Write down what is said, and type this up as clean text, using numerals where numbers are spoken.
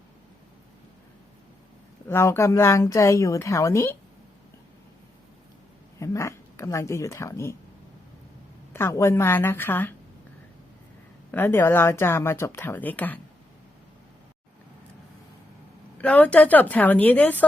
เรากำลังจะอยู่แถวนี้ เห็นไหมกำลังจะอยู่แถวนี้ ถักวนมานะคะ แล้วเดี๋ยวเราจะมาจบแถวด้วยกัน เราจะจบแถวนี้ด้วยโซ่